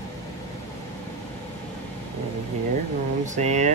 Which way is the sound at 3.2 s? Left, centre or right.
Right.